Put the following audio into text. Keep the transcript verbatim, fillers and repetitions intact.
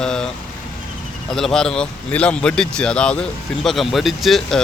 அதில் பாருங்க, நிலம் வெடிச்சு, அதாவது பின்பக்கம் வெடித்து.